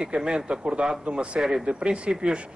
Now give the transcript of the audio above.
Politicamente acordado numa série de princípios.